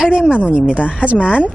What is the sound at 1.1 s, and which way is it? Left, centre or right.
Speech, left.